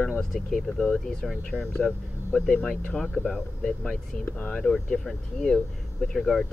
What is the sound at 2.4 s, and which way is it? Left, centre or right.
Speech, centre.